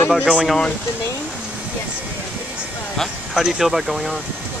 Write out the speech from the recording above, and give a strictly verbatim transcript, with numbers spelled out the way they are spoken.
About going on? The name? Yes, ma'am. Huh? How do you feel about going on?